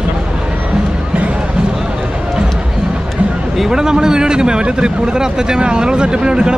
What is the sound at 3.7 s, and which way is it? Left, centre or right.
Speech, centre.